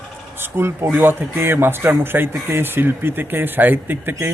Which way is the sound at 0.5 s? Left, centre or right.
Right.